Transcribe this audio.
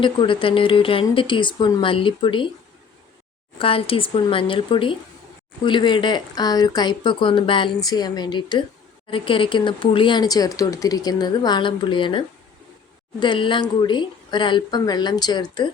അതിന്റെ കൂടെ തന്നെ ഒരു 2 ടീസ്പൂൺ മല്ലിപ്പൊടി, 1/4 ടീസ്പൂൺ മഞ്ഞൾപ്പൊടി, ഉലുവയുടെ ആ ഒരു കയ്പ്പൊക്കെ ഒന്ന് ബാലൻസ് ചെയ്യാൻ വേണ്ടിയിട്ട് കറിക്കരയ്ക്കുന്ന പുളിയാണ് ചേർത്ത് കൊടുത്തിരിക്കുന്നത്, വാളം പുളിയാണ്. ഇതെല്ലാം കൂടി ഒരല്പം വെള്ളം ചേർത്ത്.